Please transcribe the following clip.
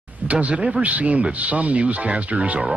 Does it ever seem that some newscasters are